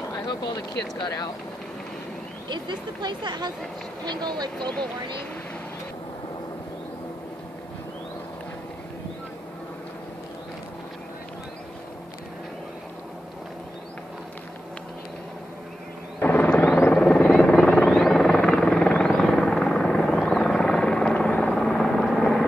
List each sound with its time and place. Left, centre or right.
0.3 s speech: left
2.5 s speech: right
4.6 s speech: centre
16.2 s a sound: left
16.9 s vehicle: centre
17.4 s helicopter: centre
21.5 s vehicle: centre